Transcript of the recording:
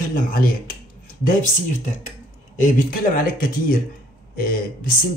بيتكلم عليك، ده بسيرتك، بيتكلم عليك كتير، بس انت.